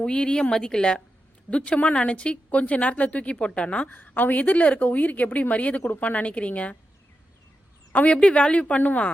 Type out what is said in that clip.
உயிரையே மதிக்கலை, துச்சமாக நினச்சி கொஞ்ச நேரத்தில் தூக்கி போட்டான்னா அவன் எதிரில் இருக்க உயிருக்கு எப்படி மரியாதை கொடுப்பான்னு நினைக்கிறீங்க? அவன் எப்படி வேல்யூ பண்ணுவான்?